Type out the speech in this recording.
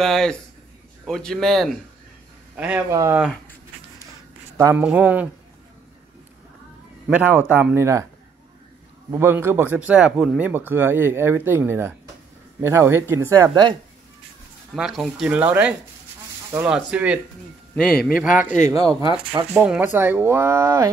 Guys, OG man, I have a ตำบักหุ่ง แม่เฒ่าตำนี่นะ บ่เบิ่งคือบักแซ่บๆ พุ้น มีบักเขืออีก everything นี่นะ แม่เฒ่าเฮ็ดกินแซ่บเด้ มักของกินลาวเด้ ตลอดชีวิต นี่มีผักอีก แล้วเอาผักบ้งมาใส่ ว้าย